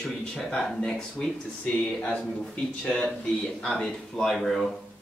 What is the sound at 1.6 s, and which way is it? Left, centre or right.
Speech, left.